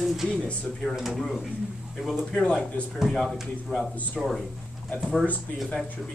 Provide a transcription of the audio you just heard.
And Venus appear in the room. It will appear like this periodically throughout the story. At first, the effect should be